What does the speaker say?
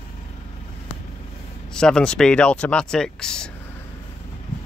7-speed automatics.